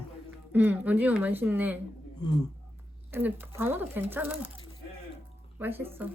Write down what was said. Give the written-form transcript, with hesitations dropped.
응, 오징어 맛있네. 근데 방어도 괜찮아. 맛있어.